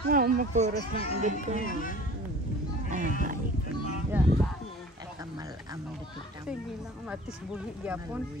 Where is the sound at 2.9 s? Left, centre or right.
Right.